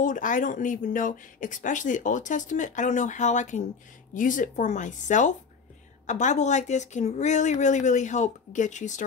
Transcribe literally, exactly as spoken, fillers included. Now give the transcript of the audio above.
I don't even know, especially the Old Testament. I don't know how I can use it for myself. A Bible like this can really, really, really help get you started.